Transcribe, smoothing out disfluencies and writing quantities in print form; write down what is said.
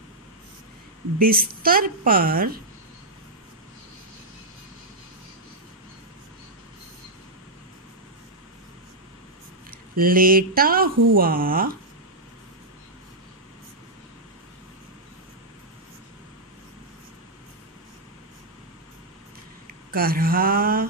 बिस्तर पर लेटा हुआ करहा।